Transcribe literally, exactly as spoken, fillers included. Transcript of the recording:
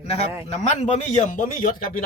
นะครับน้ำมันบ่มีเยิ่มบ่มีหยดครับพี่